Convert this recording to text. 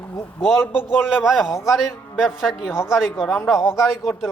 গল্প করলে ভাই হকারির ব্যবসা কি, হকারি কর, আমরা হকারি করতে।